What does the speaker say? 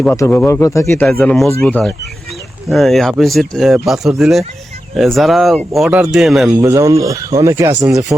পাথর ব্যবহার করে থাকি, টাইলস যেন মজবুত হয়। হ্যাঁ, এই হাফ ইঞ্চি পাথর দিলে যারা অর্ডার দিয়ে নেন, যেমন অনেকে আছেন যে ফোন।